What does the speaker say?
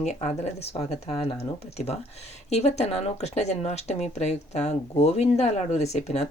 ಆದರದ ಸ್ವಾಗತ. ನಾನು ಪ್ರತಿಭಾ. ಇವತ್ತು ನಾನು ಕೃಷ್ಣ ಜನ್ಮಾಷ್ಟಮಿ ಪ್ರಯುಕ್ತ ಗೋವಿಂದ ಲಾಡು ರೆಸಿಪಿನ.